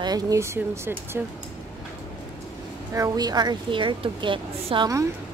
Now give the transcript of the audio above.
A new swimsuit too. So we are here to get some.